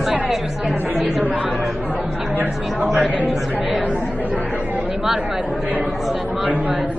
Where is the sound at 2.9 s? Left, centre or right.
Right.